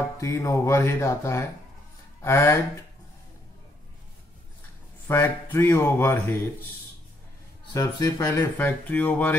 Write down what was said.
तीन ओवरहेड आता है। Add factory overheads, सबसे पहले फैक्ट्री।